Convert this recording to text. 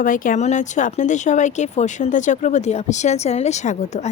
সবাই কেমন আছো? আপনাদের সবাইকে ফোরসন্ধ্যা চক্রবর্তী অফিসিয়াল চ্যানেলে স্বাগত।